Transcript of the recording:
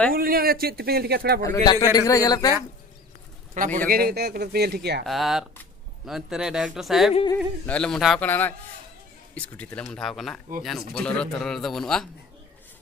ᱩᱞ ᱧᱚᱜ ᱪᱮᱫ ᱛᱮᱯᱮ ᱧᱮᱞ ᱴᱷᱤᱠᱟ, ᱛᱷᱚᱲᱟ ᱵᱚᱲᱜᱮ ᱰᱟᱠᱛᱟᱨ ᱰᱤᱝᱜᱽᱨᱟ ᱧᱮᱞ ᱯᱮ᱾ ᱛᱷᱚᱲᱟ ᱵᱚᱲᱜᱮ ᱧᱚᱜ ᱛᱮ ᱯᱮ ᱧᱮᱞ ᱴᱷᱤᱠᱟ᱾ ᱟᱨ ᱱᱚᱛᱮ ᱨᱮ ᱰᱟᱭᱨᱮᱠᱴᱚᱨ ᱥᱟᱦᱮᱵ, ᱱᱚᱜᱼᱚᱭ ᱞᱮ ᱢᱚᱰᱷᱟᱣ ᱠᱟᱱᱟ, ᱱᱚᱜᱼᱚᱭ ᱥᱠᱩᱴᱤ ᱛᱮᱞᱮ ᱢᱚᱰᱷᱟᱣ ᱠᱟᱱᱟ᱾ ᱡᱟᱦᱟᱱ ᱵᱚᱞᱮᱨᱳ ᱛᱚᱞᱮᱨᱳ ᱫᱚ ᱵᱟᱹᱱᱩᱜᱼᱟ᱾